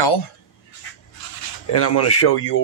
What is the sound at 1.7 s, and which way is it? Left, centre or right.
Speech, left.